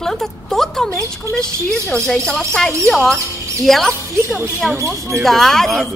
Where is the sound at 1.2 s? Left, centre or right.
Right.